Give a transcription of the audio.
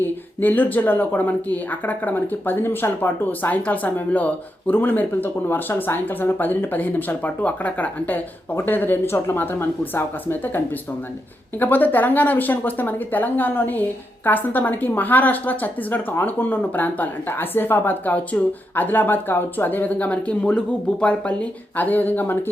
నెల్లూరు జిల్లాలో కూడా మనకి అక్కడక్కడ మనకి 10 నిమిషాల పాటు సాయంకాల సమయంలో ఉరుములు మెరుపులతో కొన్ని వర్షాలు సాయంకాల సమయంలో 10 నుండి 15 నిమిషాల పాటు అక్కడక్కడ అంటే 1 లేదా 2 చోట్ల మాత్రం మనకు కురిసే అవకాశం అయితే కనిపిస్తుందండి. ఇంకపోతే తెలంగాణ విషయానికి వస్తే మనకి తెలంగాణలోని కాస్తంత మనకి మహారాష్ట్ర, ఛత్తీస్గఢ్కు ఆనుకున్న ఉన్న ప్రాంతాలు అంటే ఆసిఫాబాద్ కావచ్చు, ఆదిలాబాద్ కావచ్చు, అదేవిధంగా మనకి ములుగు, భూపాలపల్లి, అదేవిధంగా మనకి